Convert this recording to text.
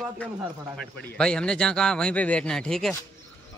भाई हमने जहाँ कहा वहीं पे बैठना है, ठीक है।